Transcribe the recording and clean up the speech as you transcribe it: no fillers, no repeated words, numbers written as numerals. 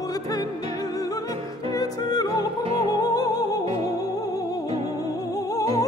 Nell'ore di cielo.